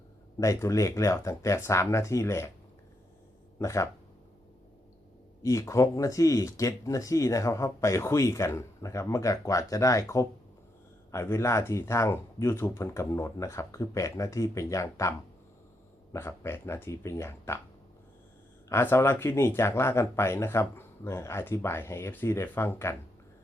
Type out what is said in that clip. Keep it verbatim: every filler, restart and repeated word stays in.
ได้ตัวเลขแล้วตั้งแต่ สาม นาทีแรก นะครับ อีก หก นาทีเจ็ดนาทีนะครับเขาไปคุยกันนะครับมันก็กว่าจะได้ครบ อ่าเวลาที่ทาง YouTube เพิ่นกำหนดนะครับ คือ แปด นาทีเป็นอย่างต่ำนะครับ แปด นาทีเป็นอย่างต่ำอ่าสำหรับคลิปนี้จากลากันไปนะครับเอ่ออธิบายให้ FC ได้ฟังกัน